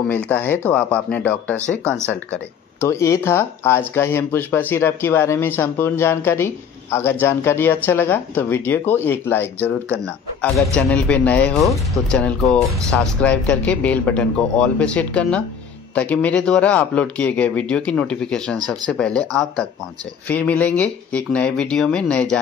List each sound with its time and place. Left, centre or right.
0.3 s speech: centre